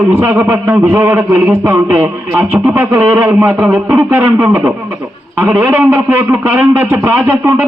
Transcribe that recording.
విశాఖపట్నం, విజయవాడకు వెలిగిస్తా ఉంటే ఆ చుట్టుపక్కల ఏరియాలకు మాత్రం ఎప్పుడు కరెంట్ ఉండదు. అక్కడ 700 కోట్లు కరెంట్ వచ్చే ప్రాజెక్ట్ ఉంటుంది.